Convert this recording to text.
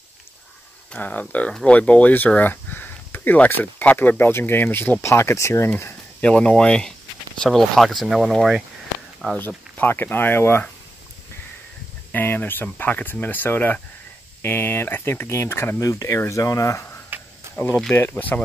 The Rollie Bowlies are a pretty, like I said, popular Belgian game. There's little pockets here in Illinois, several little pockets in Illinois. There's a pocket in Iowa, and there's some pockets in Minnesota. And I think the game's kind of moved to Arizona a little bit with some